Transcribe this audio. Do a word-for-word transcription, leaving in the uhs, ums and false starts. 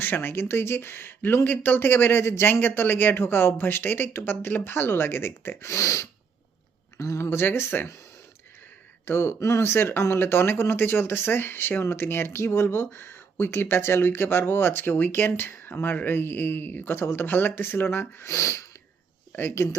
নাই, কিন্তু এই যে লুঙ্গির তল থেকে বের হয়ে যে জাঙ্গের তলে গিয়ে ঢোকা অভ্যাসটা, এটা একটু বাদ দিলে ভালো লাগে দেখতে। বোঝা গেছে? তো নুনুসের আমলে তো অনেক উন্নতি চলতেছে, সে উন্নতি নিয়ে আর কি বলবো। উইকলি প্যাচাল উইকে পারবো। আজকে উইকেন্ড, আমার এই এই কথা বলতে ভালো লাগতেছিল না, কিন্তু।